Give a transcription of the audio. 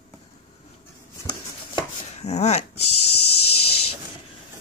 Alright.